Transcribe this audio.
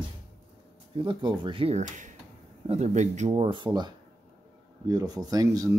If you look over here, another big drawer full of beautiful things, and